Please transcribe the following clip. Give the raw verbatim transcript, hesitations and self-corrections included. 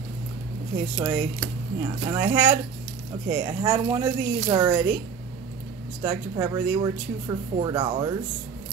Okay, so I, yeah, and I had, okay, I had one of these already. It's Doctor Pepper. They were two for four dollars.